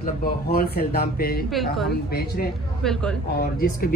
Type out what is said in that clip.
मतलब होलसेल दाम पे हम बेच रहे हैं। बिल्कुल। और जिसके भी।